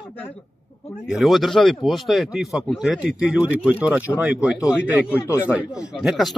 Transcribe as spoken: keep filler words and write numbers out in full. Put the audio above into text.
Je li u ovoj državi postoje ti fakulteti i ti ljudi koji to računaju, koji to vide i koji to znaju? Neka.